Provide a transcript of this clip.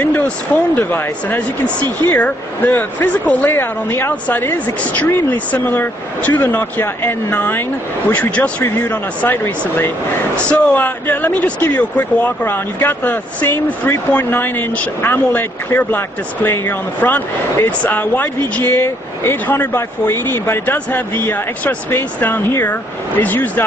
Windows Phone device, and as you can see here, the physical layout on the outside is extremely similar to the Nokia N9, which we just reviewed on our site recently. So let me just give you a quick walk around. You've got the same 3.9-inch AMOLED ClearBlack display here on the front. It's wide VGA, 800 by 480, but it does have the extra space down here is used.